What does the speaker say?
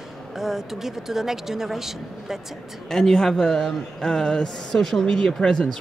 To give it to the next generation. That's it. And you have a social media presence,